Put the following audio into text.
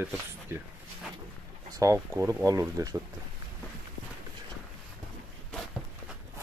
Litr sutga. Sog'ib ko'rib olaverdilar shu yerda.